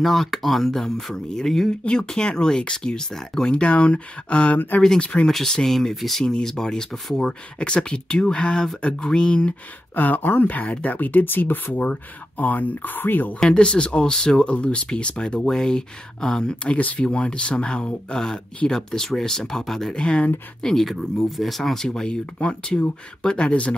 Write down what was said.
Knock on them for me. You can't really excuse that. Going down, everything's pretty much the same if you've seen these bodies before, except you do have a green arm pad that we did see before on Kreal. And this is also a loose piece, by the way. I guess if you wanted to somehow heat up this wrist and pop out that hand, then you could remove this. I don't see why you'd want to, but that is an